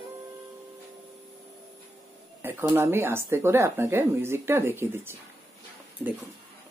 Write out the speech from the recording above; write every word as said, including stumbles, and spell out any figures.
এখন আমি আস্তে করে আপনাকে মিউজিকটা দেখিয়ে দিচ্ছি, দেখুন।